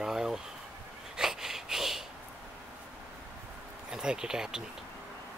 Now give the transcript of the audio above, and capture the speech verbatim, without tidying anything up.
Isle. And thank you, Captain.